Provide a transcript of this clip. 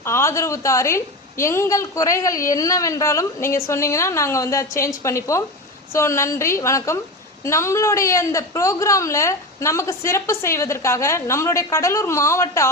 ஆதரவு தாரில். எங்கள் குறைகள் என்னவென்றாலும் நீங்கள் சொன்னீங்கன்னா நாங்கள் வந்து அதை சேஞ்ச் பண்ணிப்போம். ஸோ நன்றி, வணக்கம். நம்மளுடைய இந்த ப்ரோக்ராமில் நமக்கு சிறப்பு செய்வதற்காக நம்மளுடைய கடலூர் மாவட்ட